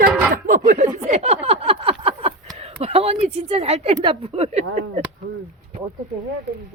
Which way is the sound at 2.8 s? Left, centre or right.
Right.